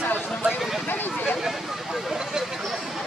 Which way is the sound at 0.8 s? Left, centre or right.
Left.